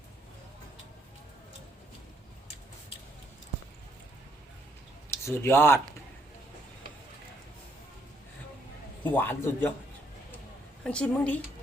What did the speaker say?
สุดยอด หวานสุดยอด ลองชิมมึงดิ